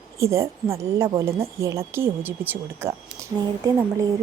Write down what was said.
ഇത് നല്ലപോലെ ഒന്ന് ഇളക്കി യോജിപ്പിച്ച് കൊടുക്കുക. നേരത്തെ നമ്മൾ ഈ ഒരു